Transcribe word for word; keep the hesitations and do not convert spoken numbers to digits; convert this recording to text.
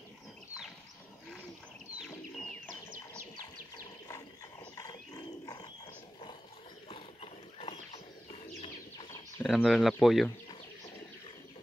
Dándole el apoyo.